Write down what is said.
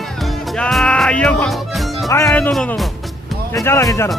야, 이 형. 아야, no no no no. 괜찮아, 괜찮아.